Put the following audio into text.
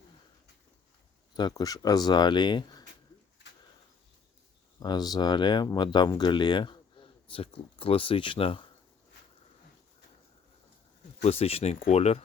Також азалії. Азалія, Мадам Гале. Це класичний колір.